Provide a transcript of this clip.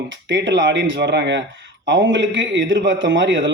தேட்டரில் ஆடியன்ஸ் வர்றாங்க, அவங்களுக்கு எதிர்பார்த்த மாதிரி அதெல்லாம்.